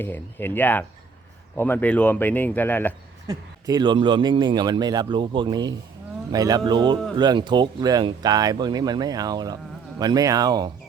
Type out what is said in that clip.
เห็นยาก เพราะมันไปรวมไปนิ่งแต่แล้วล่ะ ที่รวมๆนิ่งๆอ่ะมันไม่รับรู้พวกนี้ ไม่รับรู้เรื่องทุกข์เรื่องกายพวกนี้มันไม่เอาหรอกมันไม่เอา